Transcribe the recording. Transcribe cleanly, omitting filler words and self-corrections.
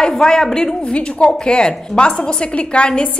Aí vai abrir um vídeo qualquer. Basta você clicar nesse